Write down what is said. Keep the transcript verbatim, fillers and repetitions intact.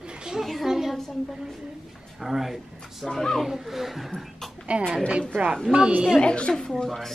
Can I have some? All right. Sorry. And they brought me extra forks.